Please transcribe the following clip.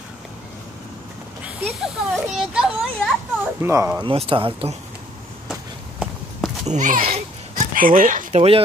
Siento como si está muy alto. No, no está alto. Te voy a